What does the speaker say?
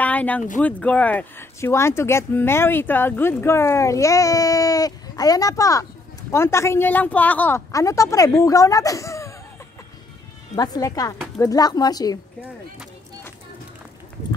Ng good girl. She want to get married to a good girl. Yay! Ayan na po. Kontakin nyo lang po ako. Ano to, pre? Bugaw na to. Basleka. Good luck, Moshi.